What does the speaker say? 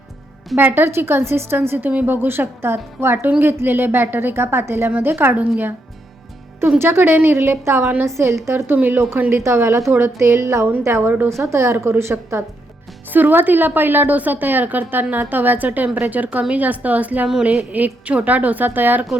बॅटरची consistency तुम्ही बघू शकतात. वाटून घेतलेले बॅटर एका पातेल्यामध्ये काढून घ्या. तुमच्याकडे निर्लेप तवा नसेल तर तुम्ही लोखंडी तव्याला थोडं तेल लावून त्यावर डोसा तयार करू शकतात. सुरुवातीला पहिला डोसा तयार करताना तव्याचं टेम्परेचर कमी जास्त असल्यामुळे एक छोटा डोसा तयार करून.